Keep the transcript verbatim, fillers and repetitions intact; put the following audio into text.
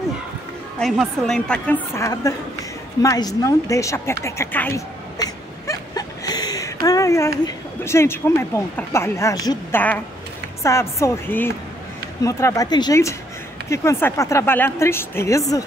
A irmã Silene tá cansada, mas não deixa a peteca cair. Ai, ai. Gente, como é bom trabalhar, ajudar, sabe, sorrir no trabalho. Tem gente que quando sai para trabalhar, tristeza.